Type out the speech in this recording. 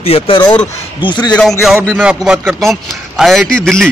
73। और दूसरी जगहों की और भी मैं आपको बात करता हूँ, IIT Delhi.